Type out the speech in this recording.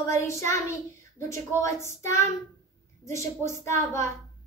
Товаришами дочековац там дзе ше постава.